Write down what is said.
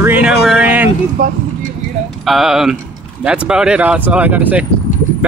Arena we're in. That's about it. That's all I gotta say.